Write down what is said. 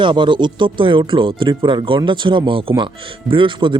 আবারও উত্তপ্ত হয়ে উঠল ত্রিপুরার গন্ডাছড়া মহকুমা। বৃহস্পতিবার।